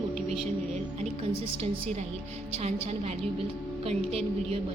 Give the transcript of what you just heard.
Motivation मिळेल आणि consistency राहील छान छान valuable content video.